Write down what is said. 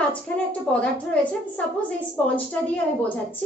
মাঝখানে একটা পদার্থ রয়েছে, সাপোজ এই স্পঞ্জটা দিয়ে আমি বোঝাচ্ছি।